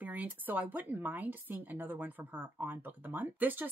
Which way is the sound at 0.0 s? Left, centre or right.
Right.